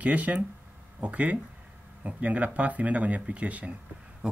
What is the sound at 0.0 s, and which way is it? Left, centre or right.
A man's voice, right.